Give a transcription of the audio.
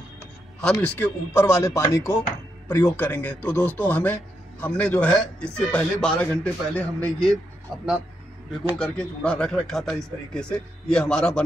हम इसके ऊपर वाले पानी को प्रयोग करेंगे। तो दोस्तों हमने जो है इससे पहले 12 घंटे पहले हमने ये अपना भिगो करके चूना रख रखा था इस तरीके से। ये हमारा बन।